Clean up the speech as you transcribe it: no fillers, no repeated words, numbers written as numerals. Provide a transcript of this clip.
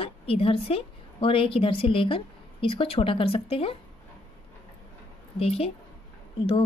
इधर से और एक इधर से लेकर इसको छोटा कर सकते हैं। देखिए दो।